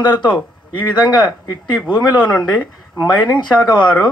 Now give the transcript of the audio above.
అందరితో ఈ విధంగా ఇట్టి భూమిలో నుండి మైనింగ్ శాఖ వారు.